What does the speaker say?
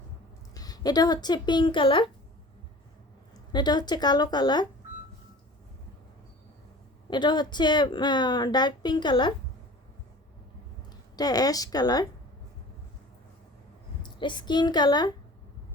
এটা হচ্ছে pink colour, এটা হচ্ছে কালো কালার, এটা হচ্ছে dark pink colour, এটা ash colour, skin colour.